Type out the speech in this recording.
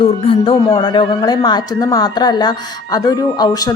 ദുർഗന്ധവും മോണരോഗങ്ങളെ മാറ്റുന്നത് മാത്രമല്ല, അതൊരു ഔഷധ.